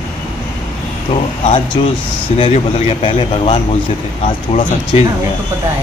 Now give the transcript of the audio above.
तो आज जो सिनेरियो बदल गया, पहले भगवान बोलते थे, आज थोड़ा सा चेंज हो गया। तो पता है।